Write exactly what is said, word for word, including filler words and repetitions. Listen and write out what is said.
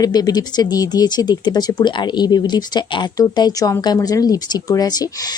Baby লিপসটা দিয়ে দিয়েছি, দেখতে পাচ্ছ পুরো। আর এই বেবি লিপসটা এতটাই চমকায়, মনে যেন লিপস্টিক পরে আছি।